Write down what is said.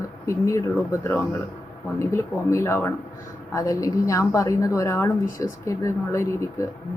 പിന്നീടുള്ള ഉപദ്രവങ്ങൾ, ഒന്നെങ്കിൽ കോമയിലാവണം, അതല്ലെങ്കിൽ ഞാൻ പറയുന്നത് ഒരാളും വിശ്വസിക്കരുത് എന്നുള്ള രീതിക്ക്.